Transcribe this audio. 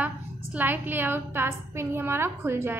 Slide layout task pin ये हमारा खुल जाए।